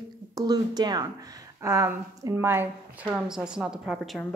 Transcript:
glued down. In my terms, that's not the proper term,